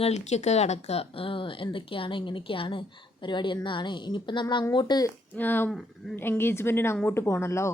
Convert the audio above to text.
ങ്ങളിലേക്കൊക്കെ കടക്കുക. എന്തൊക്കെയാണ്, എങ്ങനെയൊക്കെയാണ് പരിപാടി, എന്നാണ്. ഇനിയിപ്പം നമ്മൾ അങ്ങോട്ട് എൻഗേജ്മെൻറ്റിന് അങ്ങോട്ട് പോകണമല്ലോ.